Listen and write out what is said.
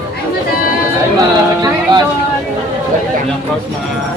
Hi, madam. Hi, ma'am. Hi, Idol. Ilang cross, ma'am.